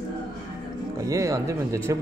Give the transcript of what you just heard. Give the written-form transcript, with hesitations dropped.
그러니까 얘 안 되면 이제.